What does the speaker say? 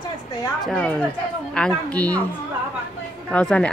这有红鸡，高山的。